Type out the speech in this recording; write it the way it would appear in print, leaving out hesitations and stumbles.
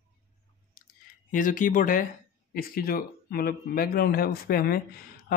ये जो कीबोर्ड है इसकी जो मतलब बैकग्राउंड है उस पर हमें।